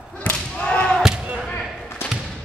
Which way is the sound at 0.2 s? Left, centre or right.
Left.